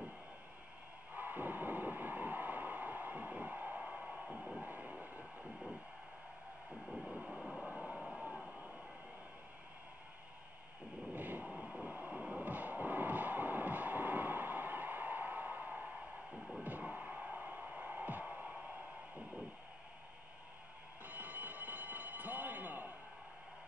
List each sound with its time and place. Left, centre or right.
1.1 s a sound: right; by 4.6 s centre
4.6 s train: right
7.1 s train: centre
7.6 s vehicle: right
11.1 s vehicle: right
11.5 s train: centre
12.2 s vehicle: right
16.6 s a sound: right
21.0 s train: right